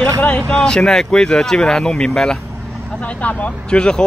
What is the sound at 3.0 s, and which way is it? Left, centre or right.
Speech, left.